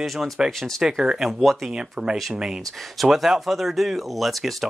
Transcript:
Visual inspection sticker and what the information means. So without further ado, let's get started.